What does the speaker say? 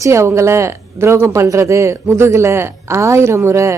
அவங்கள துரோகம் பண்றது, முதுகுல 1000 முறை.